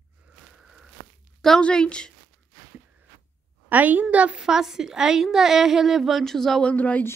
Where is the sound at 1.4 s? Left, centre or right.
Centre.